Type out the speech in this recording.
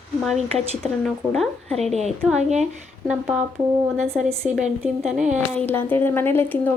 ಮಾವಿನಕಾಯಿ ಚಿತ್ರಾನ್ನ ಕೂಡ ರೆಡಿ ಆಯಿತು. ಹಾಗೆ ನಮ್ಮ ಪಾಪು ಒಂದೊಂದು ಸರಿ ಸೀಬೆಹಣ್ಣು ತಿಂತಾನೆ, ಇಲ್ಲ ಅಂತ ಹೇಳಿದ್ರೆ ಮನೆಯಲ್ಲೇ ತಿಂದು.